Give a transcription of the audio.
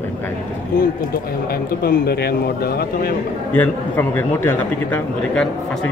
UMKM itu sendiri. Untuk UMKM itu pemberian modal atau ya, Pak? Ya, bukan pemberian modal, tapi kita memberikan fasilitas.